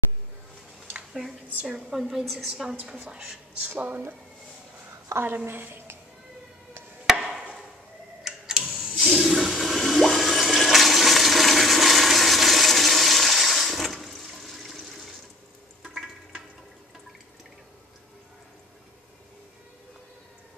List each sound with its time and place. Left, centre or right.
1.9 s a woman's voice: centre
3.6 s speech: right
5.2 s a woman's voice: right
7.1 s chop: centre
8.2 s tick-tock: centre
8.9 s toilet flush: centre
15.8 s a sound: centre